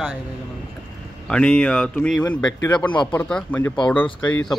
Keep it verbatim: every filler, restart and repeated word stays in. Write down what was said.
आहे त्याच्यामध्ये. आणि अ, तुम्ही इव्हन बॅक्टेरिया पण वापरता, म्हणजे पावडर्स काही?